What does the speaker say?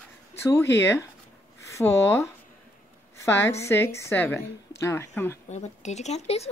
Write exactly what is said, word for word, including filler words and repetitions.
Two here. Four, five, six, seven. All right, come on. What about, did you count this?